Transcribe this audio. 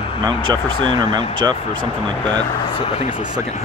Mount Jefferson or Mount Jeff or something like that. So I think it's the second